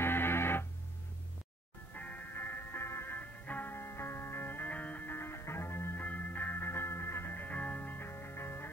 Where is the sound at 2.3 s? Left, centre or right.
Left.